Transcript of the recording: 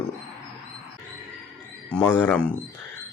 மகரம்.